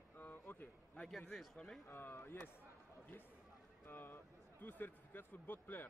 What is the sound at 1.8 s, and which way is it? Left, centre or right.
Speech, left.